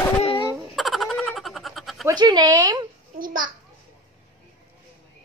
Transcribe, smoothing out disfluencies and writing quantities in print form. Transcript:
What's your name? Diba?